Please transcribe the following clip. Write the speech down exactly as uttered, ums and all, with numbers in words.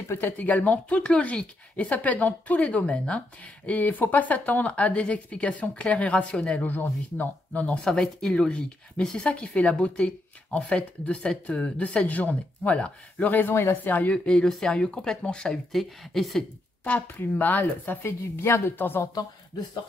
Peut-être également toute logique. Et ça peut être dans tous les domaines. Hein. Et il ne faut pas s'attendre à des explications claires et rationnelles aujourd'hui. Non, non, non, ça va être illogique. Mais c'est ça qui fait la beauté, en fait, de cette, de cette journée. Voilà. Le raison et, la sérieux, et le sérieux complètement chahuté. Et c'est pas plus mal. Ça fait du bien de temps en temps de sortir.